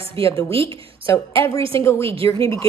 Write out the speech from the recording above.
Recipe of the week. So every single week you're going to be